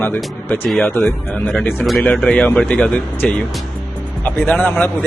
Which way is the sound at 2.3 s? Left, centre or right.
Centre.